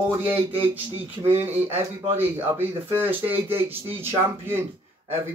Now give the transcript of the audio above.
All the ADHD community, everybody. I'll be the first ADHD champion. Everybody.